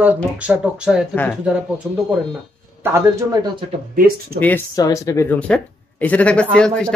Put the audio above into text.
নকশা টকশা এত কিছু যারা পছন্দ করেন না, তাদের জন্য এটা হচ্ছে একটা best best choice, এটা বেডরুম সেট। এই সেটে থাকবে সেলফ।